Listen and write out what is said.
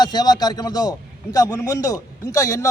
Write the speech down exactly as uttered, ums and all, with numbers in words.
సేవా కార్యక్రమంతో ఇంకా మున్ముందు ఇంకా ఎన్నో.